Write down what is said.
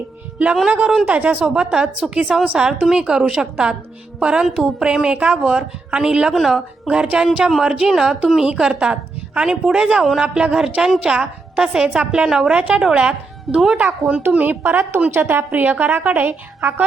लग्न करून त्याच्यासोबतच सुखी संसार तुम्ही करू शकतात, परंतु प्रेम एकावर आणि लग्न घरच्यांच्या मर्जीनं तुम्ही करतात आणि पुढे जाऊन आपल्या घरच्यांच्या तसेच आपल्या नवऱ्याच्या डोळ्यात धूळ टाकून तुम्ही परत तुमच्या त्या प्रियकराकडे.